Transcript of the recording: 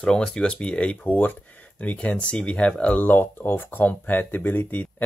Strongest USB-A port, and we can see we have a lot of compatibility.